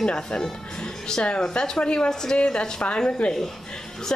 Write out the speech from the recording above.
Nothing. So if that's what he wants to do, that's fine with me.